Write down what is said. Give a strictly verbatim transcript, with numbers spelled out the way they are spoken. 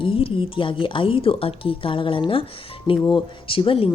ಈ ರೀತಿಯಾಗಿ ಐದು ಅಕ್ಕಿ ಕಾಳುಗಳನ್ನು ನೀವು ಶಿವಲಿಂಗ.